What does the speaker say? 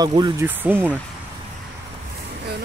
Bagulho de fumo, né? Eu